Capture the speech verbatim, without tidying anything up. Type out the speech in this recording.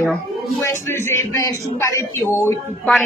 O S G veste um quarenta e oito.